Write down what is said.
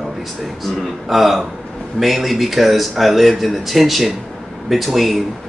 All these things. Mainly because I lived in the tension between